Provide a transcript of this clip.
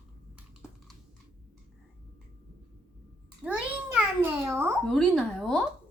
열이 나네요. 열이 나요?